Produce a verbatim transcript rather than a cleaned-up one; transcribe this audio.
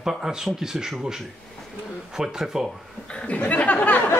Pas un son qui s'est chevauché. Faut être très fort.